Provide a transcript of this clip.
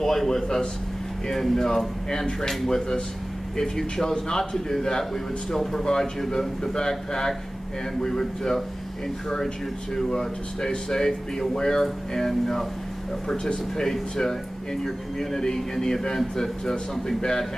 With us and train with us. If you chose not to do that, we would still provide you the backpack, and we would encourage you to stay safe, be aware, and participate in your community in the event that something bad happens.